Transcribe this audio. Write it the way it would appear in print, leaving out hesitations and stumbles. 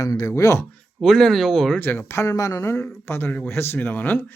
되고요. 원래는 요걸 제가 8만 원을 받으려고 했습니다만은.